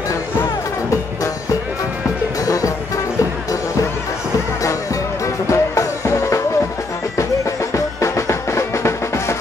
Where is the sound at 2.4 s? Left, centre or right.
Left.